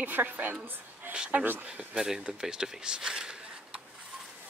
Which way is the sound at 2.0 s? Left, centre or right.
Centre.